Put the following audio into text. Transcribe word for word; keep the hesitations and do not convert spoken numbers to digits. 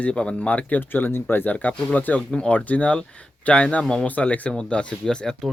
পাবেন market challenging price. আর কাপড়গুলো হচ্ছে একদম অরিজিনাল চায়না মমসা লেক্সের মধ্যে আছে ভিউয়ার্স। এত।